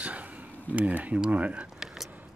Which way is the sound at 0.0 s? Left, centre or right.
Right.